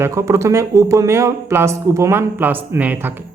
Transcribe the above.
দেখো, প্রথমে উপমেয় প্লাস উপমান প্লাস ন্যায় থাকে।